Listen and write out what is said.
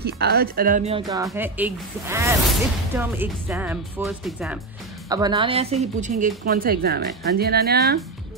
कि आज अनन्या का है exam, mid term exam, first exam. अब अनन्या से ही पूछेंगे कौन सा एग्जाम है। हाँ जी अनन्या।